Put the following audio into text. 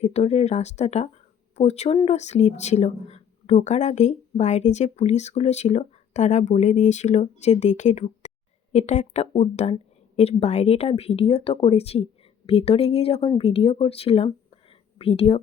ভেতরের রাস্তাটা প্রচণ্ড স্লিপ ছিল। ঢোকার আগেই বাইরে যে পুলিশগুলো ছিল তারা বলে দিয়েছিল যে দেখে ঢুকতে। এটা একটা উদ্যান, এর বাইরেটা ভিডিও তো করেছি, ভেতরে গিয়ে যখন ভিডিও করছিলাম ভিডিও।